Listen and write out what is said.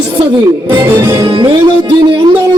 నేను దీని అందాలను.